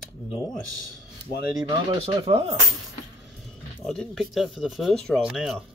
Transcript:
Nice. One Eddie Mabo so far. I didn't pick that for the first roll now.